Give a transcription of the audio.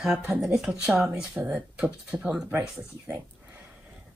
Up, and the little charm is for the put on the bracelety thing.